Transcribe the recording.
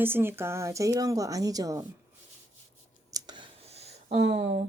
했으니까 자, 이런 거 아니죠.